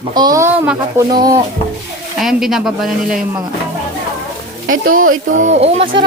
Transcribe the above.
Oo, makapuno. Ayan, binababa na nila yung mga ano. Ito. Oh, masarap.